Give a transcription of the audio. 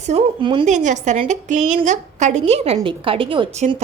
ముందు ఏం చేస్తారంటే క్లీన్గా కడిగి రండి. కడిగి వచ్చిన